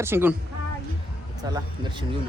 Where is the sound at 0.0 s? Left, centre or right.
Centre.